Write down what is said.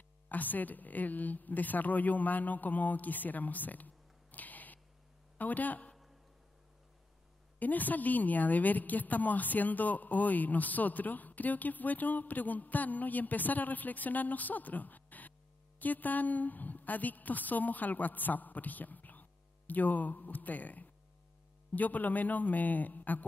hacer el desarrollo humano como quisiéramos ser. Ahora, en esa línea de ver qué estamos haciendo hoy nosotros, creo que es bueno preguntarnos y empezar a reflexionar nosotros. ¿Qué tan adictos somos al WhatsApp, por ejemplo? Yo, ustedes. Yo por lo menos me acuerdo.